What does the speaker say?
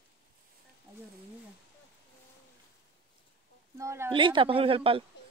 Ay, hormiga. No, la verdad no me Lista para subirse al animo. palo.